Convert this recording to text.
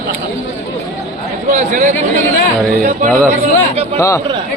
మరి దాదాపు.